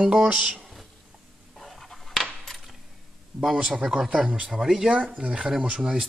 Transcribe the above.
Vamos a recortar nuestra varilla, le dejaremos una distancia.